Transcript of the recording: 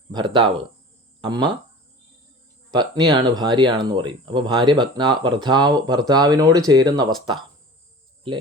ഭർത്താവ്, അമ്മ പത്നിയാണ്, ഭാര്യയാണെന്ന് പറയും. അപ്പോൾ ഭാര്യ ഭർത്താവിനോട് ചേരുന്ന അവസ്ഥ അല്ലേ?